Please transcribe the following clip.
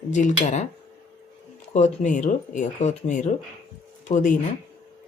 జీలకర్ర, కొత్తిమీర, పుదీనా.